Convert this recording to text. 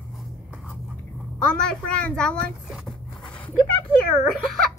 All my friends, I want to get back here.